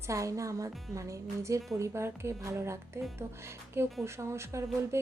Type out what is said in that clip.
চাই না আমার মানে নিজের পরিবারকে ভালো রাখতে। তো কেউ কুসংস্কার বলবে,